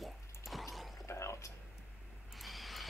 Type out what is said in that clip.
About.